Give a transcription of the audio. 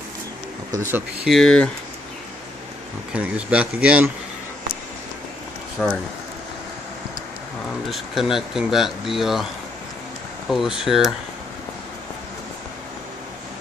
I'll put this up here. I'll connect this back again. Sorry. I'm just connecting back the hose here.